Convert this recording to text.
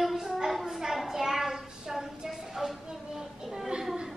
It was upside down, so he just opened it and.